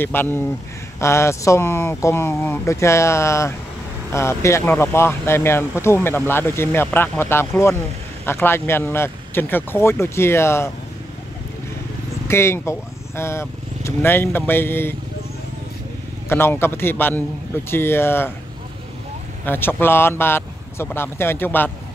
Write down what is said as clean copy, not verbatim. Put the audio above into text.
បានសូមកុំដូចជាពាក់នៅរបស់ដែលមានពុទ្ធមានតម្លៃដូចជាមានប្រាក់មកតាមខ្លួនខ្លាចមានជនខិលខូចដូចជាកេងចំណេញដើម្បីក្នុងកម្មវិធីបានដូចជាឆុកឡនបាទសូមផ្ដាំផ្ញើអញ្ចឹងបាទ។